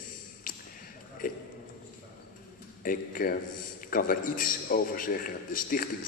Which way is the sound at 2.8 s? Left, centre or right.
Left.